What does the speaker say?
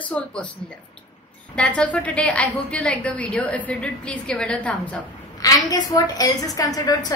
Sole person left. That's all for today. I hope you liked the video. If you did, please give it a thumbs up. And guess what else is considered